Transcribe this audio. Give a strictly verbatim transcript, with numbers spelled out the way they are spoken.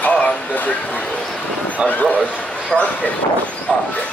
On the big wheel. Umbrellas, sharp and blunt objects.